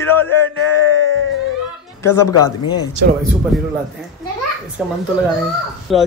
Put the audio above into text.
Hero लेने। गजब का आदमी है। चलो भाई सुपर हीरो लाते हैं, इसका मन तो लगाने।